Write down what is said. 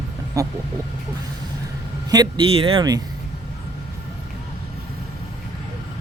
โอ้โห เฮ็ดดีแล้วนี่